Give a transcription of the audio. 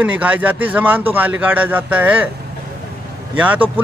नहीं खाई जाती, सामान तो कहाँ लिकाड़ा जाता है। यहाँ तो।